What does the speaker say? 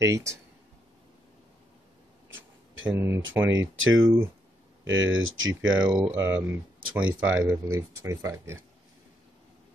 8. Pin 22 is GPIO 25, I believe. 25, yeah.